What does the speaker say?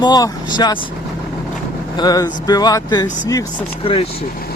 Зараз збивати сніг з криші.